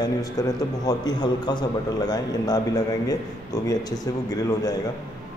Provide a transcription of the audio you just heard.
Use कर रहे हैं तो बहुत ही हल्का सा बटर लगाएं, या ना भी लगाएंगे तो भी अच्छे से वो ग्रिल हो जाएगा।